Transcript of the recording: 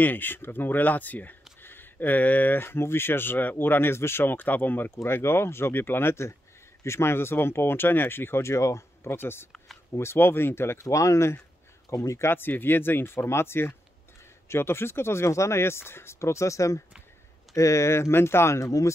Więź, pewną relację. Mówi się, że Uran jest wyższą oktawą Merkurego, że obie planety gdzieś mają ze sobą połączenia, jeśli chodzi o proces umysłowy, intelektualny, komunikację, wiedzę, informacje. Czyli o to wszystko, co związane jest z procesem mentalnym, umysłowym.